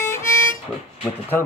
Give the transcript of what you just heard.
With the